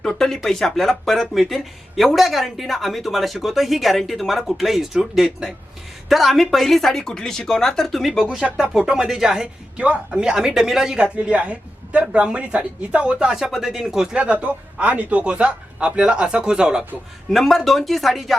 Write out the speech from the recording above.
Totally पैसे आपल्याला परत मिळतील. एवढ्या गॅरंटीनं आम्ही तुम्हाला शिकवतो. ही गॅरंटी तुम्हाला कुठलाही इन्स्टिट्यूट देत नाही. तर आम्ही पहिली साडी कुठली शिकवणार? तर तुम्ही बघू शकता फोटोमध्ये जे आहे किंवा आम्ही डमीला जी घातलेली आहे, तर ब्राह्मणी साडी. हिचा ओचा अशा पद्धतीने खोसल्या जातो आणि तो खोसा आपल्याला असा खोसावा लागतो. नंबर 2ची साडी जी.